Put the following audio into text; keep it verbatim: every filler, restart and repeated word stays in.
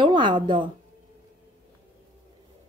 Lado, ó.